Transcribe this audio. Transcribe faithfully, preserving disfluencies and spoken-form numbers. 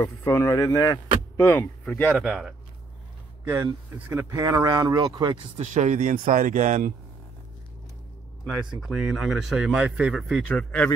Phone right in there. Boom, forget about it. Again, it's gonna pan around real quick just to show you the inside again. Nice and clean. I'm gonna show you my favorite feature of every